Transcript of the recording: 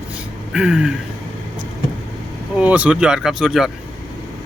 โอ้ สุดยอดครับ สุดยอด